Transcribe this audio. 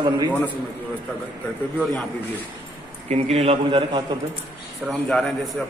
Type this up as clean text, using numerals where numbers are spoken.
बन रही? दोनों सीमेंट की व्यवस्था घर पे भी और यहाँ पे भी है। किन किन इलाकों में जा रहे हैं खासतौर पे? सर हम जा रहे हैं जैसे।